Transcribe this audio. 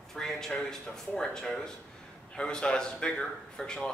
3-inch hose to 4-inch hose. Hose size is bigger, friction loss.